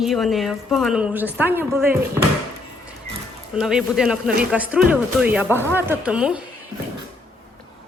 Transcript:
І вони в поганому вже стані були. І в новий будинок, нові каструлі готую я багато, тому.